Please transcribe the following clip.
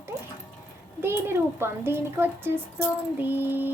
దీని రూపం దీనికి వచ్చేస్తుంది.